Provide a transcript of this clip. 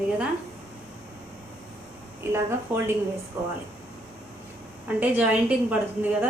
కదా, ఇలాగా ఫోల్డింగ్ వేసుకోవాలి. అంటే జాయింటింగ్ పడుతుంది కదా,